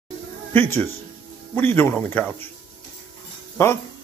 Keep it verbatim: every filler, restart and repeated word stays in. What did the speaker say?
Peaches, what are you doing on the couch? Huh?